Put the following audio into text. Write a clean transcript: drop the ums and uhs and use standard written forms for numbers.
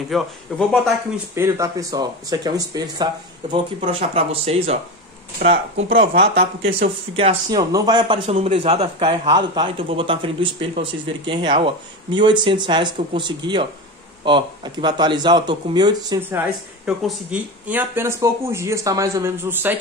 Ver, ó. Eu vou botar aqui um espelho, tá, pessoal? Isso aqui é um espelho, tá? Eu vou aqui prochar pra vocês, ó, pra comprovar, tá? Porque se eu ficar assim, ó, não vai aparecer o número exato, vai ficar errado, tá? Então eu vou botar na frente do espelho pra vocês verem que é real, ó. R$ 1.800 que eu consegui, ó. Ó, aqui vai atualizar, ó, tô com R$ 1.800 que eu consegui em apenas poucos dias, tá? Mais ou menos uns 7